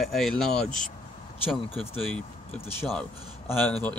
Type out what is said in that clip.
A large chunk of the show, and I thought,